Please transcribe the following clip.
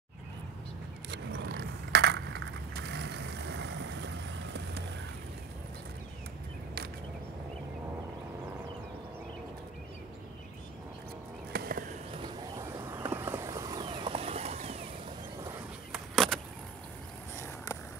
(no speech)